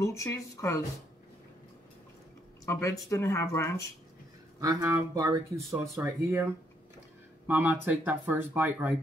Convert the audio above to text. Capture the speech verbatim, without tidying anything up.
Blue cheese, because a bitch didn't have ranch. I have barbecue sauce right here. Mama, take that first bite right.